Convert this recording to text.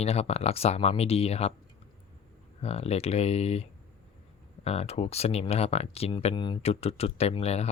นะครับรักษามาไม่ดีนะครับ เหล็กเลย ถูกสนิมนะครับกินเป็นจุดๆๆเต็มเลยนะครับ